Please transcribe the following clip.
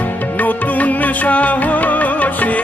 নতুন সাহসে।